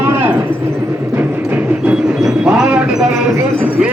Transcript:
பாராட்டுக்காரர்களுக்கு.